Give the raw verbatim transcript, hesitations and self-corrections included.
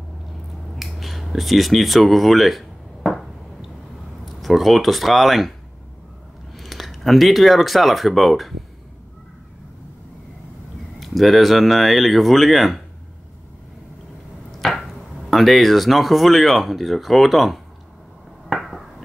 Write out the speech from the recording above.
Dus die is niet zo gevoelig voor grote straling. En die twee heb ik zelf gebouwd. Dit is een hele gevoelige. En deze is nog gevoeliger, want die is ook groter.